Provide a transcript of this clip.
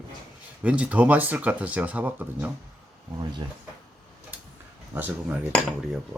왠지 더 맛있을 것 같아서 제가 사봤거든요. 오늘 이제 맛을 보면 알겠죠, 우리 여보.